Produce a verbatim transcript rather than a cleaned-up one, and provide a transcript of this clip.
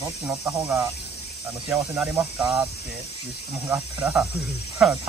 どっち乗った方があの幸せになれますかっていう質問があったら、まあ。